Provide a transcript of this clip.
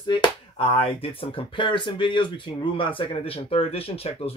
it. I did some comparison videos between Runebound 2nd edition, 3rd edition. Check those